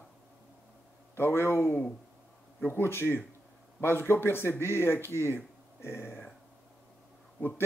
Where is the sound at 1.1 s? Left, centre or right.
Left.